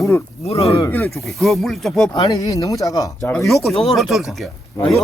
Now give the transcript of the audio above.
물을 일로 줄게. 그 물 좀 법. 아니, 이게 너무 작아. 아, 요거 좀 요거를 덜어줄게.